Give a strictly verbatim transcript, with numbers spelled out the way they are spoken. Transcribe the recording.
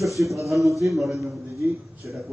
যশস্বী প্রধানমন্ত্রী নরেন্দ্র মোদীজি সেটা।